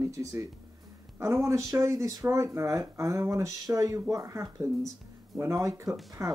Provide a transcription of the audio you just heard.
Manages it. And I want to show you this right now, and I want to show you what happens when I cut power.